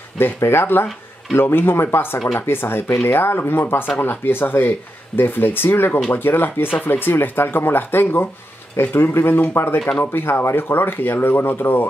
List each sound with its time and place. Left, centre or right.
0.2 s speech: left